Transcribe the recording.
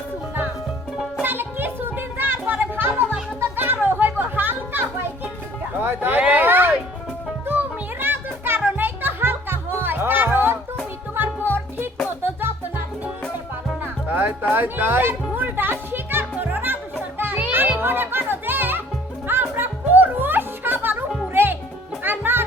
না তাহলে কিছুদিন যাওয়ার পরে ভালোবাসা তো গাঢ় হইব, হালকা হয় কি লিগা? তাই তাই তাই। তুমি রাজুর কারণেই তো হালকা হয়, কারণ তুমি তোমার বউর ঠিক মতো যত্ন নিতে পারো না। তাই তাই তাই। নিজের ভুলটা স্বীকার করো রাজু সরকার। আমি মনে করো যে আমরা পুরুষ সবার উপরে আর নারী।